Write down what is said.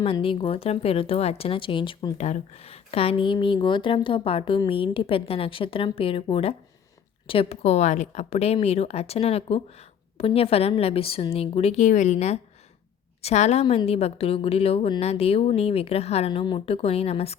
మంది గోత్రం పేరుతో అర్చన చేయించుకుంటారు. కానీ మీ గోత్రంతో పాటు మీ ఇంటి పెద్ద నక్షత్రం పేరు కూడా చెప్పుకోవాలి. అప్పుడే మీరు అర్చనలకు పుణ్యఫలం లభిస్తుంది. గుడికి వెళ్ళిన చాలామంది భక్తులు గుడిలో ఉన్న దేవుని విగ్రహాలను ముట్టుకొని నమస్కారం.